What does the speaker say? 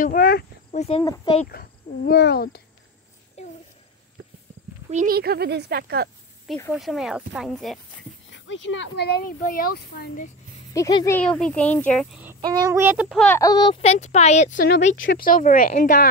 Sewer was in the fake world. We need to cover this back up before somebody else finds it. We cannot let anybody else find this. Because they will be danger. And then we have to put a little fence by it so nobody trips over it and dies.